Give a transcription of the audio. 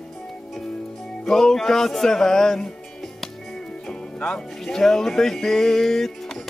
Koukat se ven. Chtěl bych být.